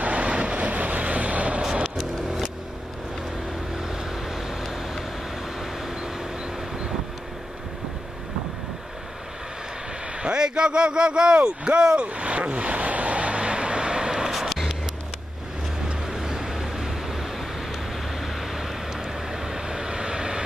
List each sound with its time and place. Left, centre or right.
0.0 s vehicle: right
1.6 s vehicle: right
3.7 s vehicle: centre
10.2 s speech: right
12.1 s vehicle: right
14.5 s a sound: centre
16.1 s vehicle: centre